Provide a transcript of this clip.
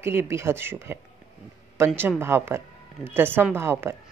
के लिए बेहद शुभ है। पंचम भाव पर, दसम भाव पर।